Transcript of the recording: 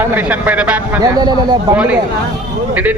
By the batsman. లే, లే, లే, లే, బండిగే. Bowling.